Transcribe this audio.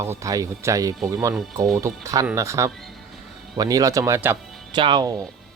ไทยหัวใจโปเกมอนโกทุกท่านนะครับ วันนี้เราจะมาจับเจ้า